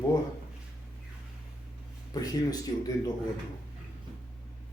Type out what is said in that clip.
Бога, прихильності один до одного.